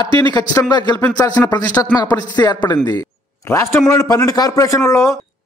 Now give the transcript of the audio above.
పార్టీని ఖచ్చితంగా గెలిపించాల్సిన ప్రతిష్టాత్మక పరిస్థితి ఏర్పడింది. రాష్ట్రంలోని 12 కార్పొరేషన్లలో